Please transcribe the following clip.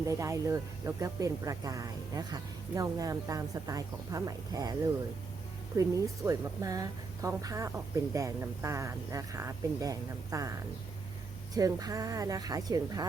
ใดๆเลย แล้วก็เป็นประกายนะคะ เงางามตามสไตล์ของผ้าไหมแท้เลย ผืนนี้สวยมากๆ ท้องผ้าออกเป็นแดงน้ำตาลนะคะ เป็นแดงน้ำตาล เชิงผ้านะคะ เชิงผ้า